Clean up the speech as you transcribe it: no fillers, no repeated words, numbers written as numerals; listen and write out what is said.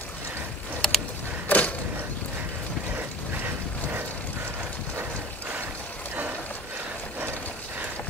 (no speech)